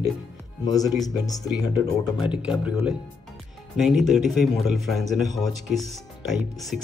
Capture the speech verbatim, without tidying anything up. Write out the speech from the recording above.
Mercedes Benz three hundred automatic Cabriolet. Nineteen thirty five model ഫ്രാൻസിന്റെ Hotchkiss type six.